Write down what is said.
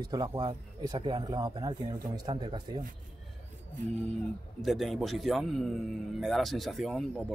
Visto la jugada esa que han clamado penalti en el último instante el Castellón? Desde mi posición me da la sensación, o por